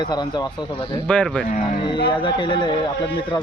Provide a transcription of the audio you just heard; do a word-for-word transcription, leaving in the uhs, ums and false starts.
सरांच्या वासरासोबत आहे. बर बर. आणि याचा केलेलं आहे आपल्या मित्रा.